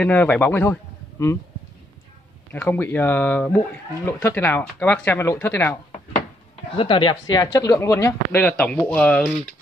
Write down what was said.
Vải bóng này thôi. Ừ. Không bị bụi. Nội thất thế nào các bác xem nội thất thế nào, rất là đẹp, xe chất lượng luôn nhé. Đây là tổng bộ.